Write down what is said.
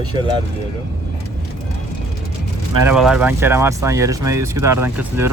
Başarılar diliyorum. Merhabalar, ben Kerem Arslan. Yarışmaya Üsküdar'dan katılıyorum.